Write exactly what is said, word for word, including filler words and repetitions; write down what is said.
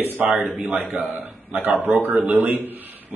Aspire to be like, uh, like our broker, Lily.